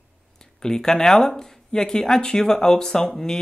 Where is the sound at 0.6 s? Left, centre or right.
Centre.